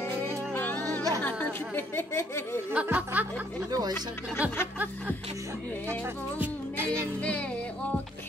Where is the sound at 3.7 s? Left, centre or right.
Right.